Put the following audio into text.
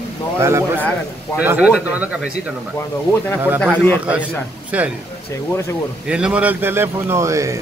No, para la próxima. Cuando está tomando cafecito nomás. Cuando gusten, las puertas abiertas, ya saben. ¿Serio? Seguro, seguro. ¿Y el número del teléfono de...?